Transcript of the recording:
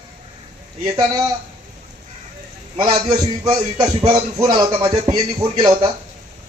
येताना मला आदिवासी विकास विभागातून फोन आला होता, माझ्या पीएननी फोन केला होता.